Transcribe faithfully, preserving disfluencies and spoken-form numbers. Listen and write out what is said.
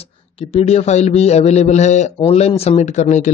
की P D F file भी available है ऑनलाइन सबमिट करने के।